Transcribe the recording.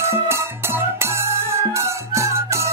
(no speech)